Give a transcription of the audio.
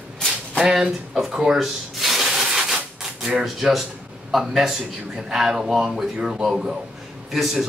And, of course, there's just a message you can add along with your logo. This is